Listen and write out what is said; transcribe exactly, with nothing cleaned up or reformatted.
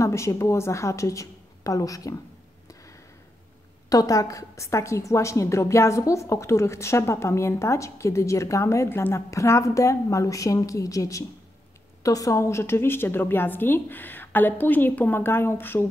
By się było zahaczyć paluszkiem. To tak z takich właśnie drobiazgów, o których trzeba pamiętać, kiedy dziergamy dla naprawdę malusieńkich dzieci. To są rzeczywiście drobiazgi, ale później pomagają przy